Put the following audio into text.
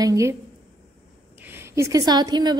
जाएंगे। इसके साथ ही मैं।